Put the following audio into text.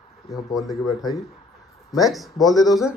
यहाँ बॉल लेके बैठा ही। मैक्स बॉल दे दो उसे।